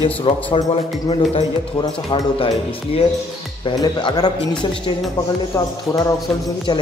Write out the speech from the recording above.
ये rock salt वाला treatment होता है ये थोड़ा सा हार्ड होता है, इसलिए पहले अगर आप इनिशियल स्टेज में पकड़ ले तो आप थोड़ा रॉक सॉल्ट से भी चले।